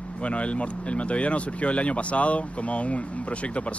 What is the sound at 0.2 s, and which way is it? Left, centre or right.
Speech, left.